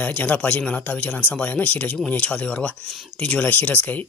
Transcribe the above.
རྒྱུན་མཐའ་བར་ཆད་མེད་ལམ་ལྟ་བུ་ཅིག་ལ་མཚོན་པ་ཡིན་ན་ཤེས་སྒྲིབ་ཀྱི་དངོས་གཉེན་ཆགས་བསྡད་ཡོད་རེད་བ། དེ་རྒྱུད་ལ་ཤེས་སྒྲིབ་ཟེར་